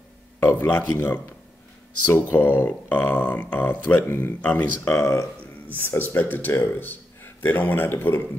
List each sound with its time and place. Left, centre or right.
0.4 s speech: left
2.3 s speech: left
4.4 s speech: left
4.9 s speech: left
5.7 s speech: left